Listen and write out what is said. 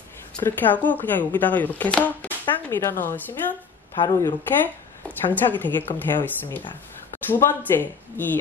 그렇게 하고 그냥 여기다가 이렇게 해서 딱 밀어 넣으시면 바로 이렇게 장착이 되게끔 되어 있습니다. 두 번째, 이